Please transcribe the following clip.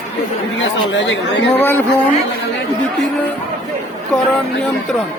Mobile phone বিক্রি করা নিয়ন্ত্রণ।